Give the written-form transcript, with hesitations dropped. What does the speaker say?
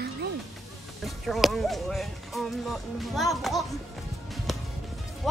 Strong one. I'm not. Wow.